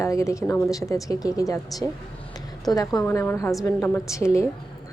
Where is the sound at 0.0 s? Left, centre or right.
Centre.